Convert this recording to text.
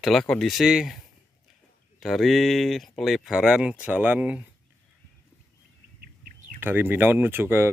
Adalah kondisi dari pelebaran jalan dari Binangun menuju ke